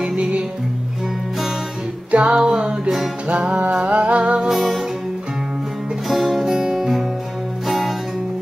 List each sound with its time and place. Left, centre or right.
0.0 s music: right
2.0 s music: right
2.3 s music: centre
3.7 s humming: right
4.2 s music: right
4.6 s music: centre
6.0 s music: centre